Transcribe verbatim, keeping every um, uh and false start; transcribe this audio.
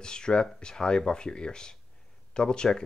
The strap is high above your ears. Double check.